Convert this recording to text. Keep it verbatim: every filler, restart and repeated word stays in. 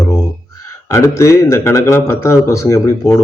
வரும். அடுத்து இந்த கணக்கெல்லாம் பத்தாவது பசங்க எப்படி போடுவாங்க?